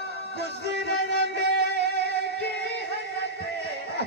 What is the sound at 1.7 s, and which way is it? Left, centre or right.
Music, right.